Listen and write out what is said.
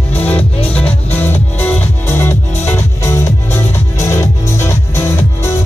Thank you.